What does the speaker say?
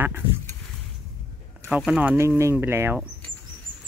เขาก็นอนนิ่งๆไปแล้ว